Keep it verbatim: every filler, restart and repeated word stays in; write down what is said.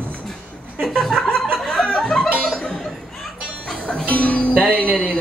That ain't it either.